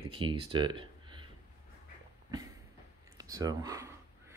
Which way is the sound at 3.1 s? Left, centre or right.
Centre.